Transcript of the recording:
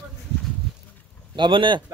गाभन है।